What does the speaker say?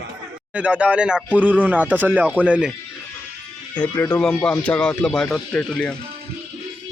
दादा आले नागपूरवरून, आता चालले अकोल्याले. हे पेट्रोल पंप आमच्या गावातलं भारत पेट्रोलियम.